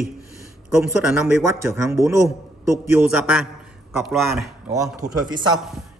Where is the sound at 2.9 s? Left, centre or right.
Centre.